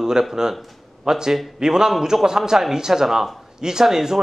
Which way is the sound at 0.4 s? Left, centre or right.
Right.